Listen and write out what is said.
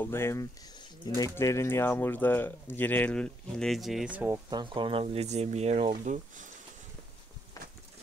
Hem ineklerin yağmurda girebileceği, soğuktan korunabileceği bir yer oldu.